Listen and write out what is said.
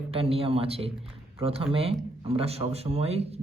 একটা নিয়ম আছে। প্রথমে আমরা সবসময়